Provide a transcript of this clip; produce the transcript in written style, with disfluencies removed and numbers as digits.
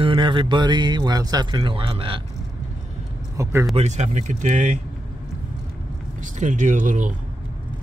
Everybody. Well, it's afternoon where I'm at. Hope everybody's having a good day. Just gonna do a little